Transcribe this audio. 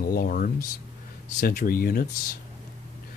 Alarms, sensory units.